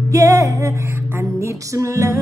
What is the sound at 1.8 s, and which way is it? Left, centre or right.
Music, right.